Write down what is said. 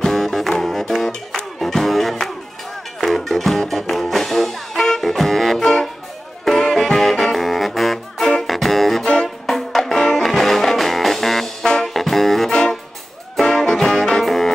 (no speech)